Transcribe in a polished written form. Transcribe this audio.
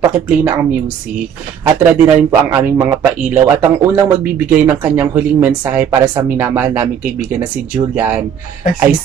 Pakiplay na ang music. At ready na rin po ang aming mga pailaw. At ang unang magbibigay ng kanyang huling mensahe para sa minamahal naming kaibigan na si Julian ay